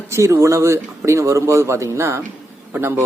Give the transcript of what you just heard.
சமச்சீர் உணவு அப்படின்னு வரும்போது பார்த்தீங்கன்னா, இப்போ நம்ம